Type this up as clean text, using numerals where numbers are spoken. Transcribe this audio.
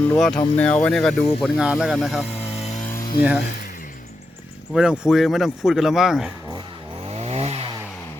รั้วทำแนวไว้เนี่ยก็ดูผลงานแล้วกันนะครับ นี่ฮะ ไม่ต้องคุยไม่ต้องพูดกันละมั้ง